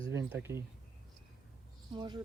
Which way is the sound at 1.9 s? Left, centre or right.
Centre.